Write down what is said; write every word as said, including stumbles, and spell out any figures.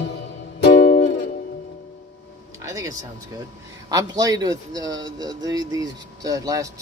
I think it sounds good. I'm played with uh, the, the, these uh, last.